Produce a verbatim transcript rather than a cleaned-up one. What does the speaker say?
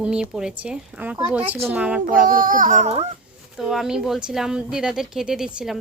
ঘুমিয়ে পড়েছে। আমাকে বলছিল মা আমার পড়াগুলো একটু ধরো, তো আমি বলছিলাম দিদাদের খেতে দিচ্ছিলাম।